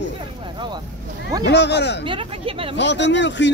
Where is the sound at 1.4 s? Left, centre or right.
Left.